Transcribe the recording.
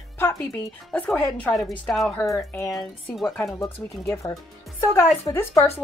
Pop BB, let's go ahead and try to restyle her and see what kind of looks we can give her. So guys, for this first